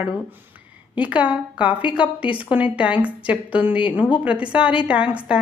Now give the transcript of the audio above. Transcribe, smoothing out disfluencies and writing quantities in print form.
ఇక coffee cup తీసుకుని thanks చెప్తుంది. నువ్వు ప్రతిసారి thanks.